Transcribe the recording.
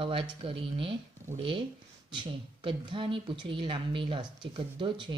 અવાજ કરીને ઉડે છે. ગધ્ધાની પૂંછડી લાંબી લસ. જે ગધ્ધો છે.